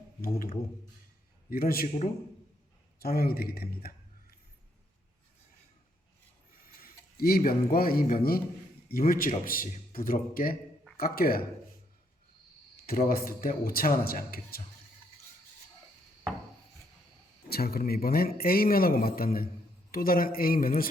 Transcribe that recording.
농도로 이런 식으로 성형이 되게 됩니다. 이 면과 이 면이 이물질 없이 부드럽게 깎여야 들어갔을 때 오차가 나지 않겠죠. 자, 그럼 이번엔 A면하고 맞닿는 또 다른 A면을